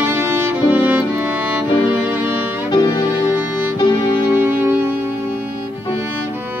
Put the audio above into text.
(no speech)